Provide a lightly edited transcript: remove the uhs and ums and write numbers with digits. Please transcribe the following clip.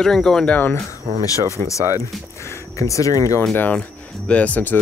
Considering going down, well, let me show it from the side. Considering going down this into